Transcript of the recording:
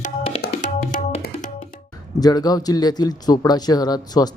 जळगाव जिल्ह्यातील चोपडा शहरात.